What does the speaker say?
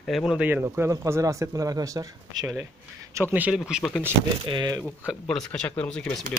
Bunu da yerine koyalım. Fazla rahatsız etmeden arkadaşlar. Şöyle. Çok neşeli bir kuş bakın şimdi. Burası kaçaklarımızın kümesi biliyorsunuz.